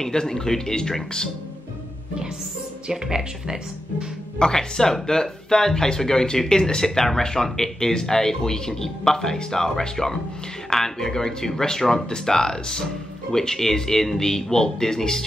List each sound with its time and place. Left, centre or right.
0.0 s speech: centre
2.9 s speech: centre
4.4 s speech: centre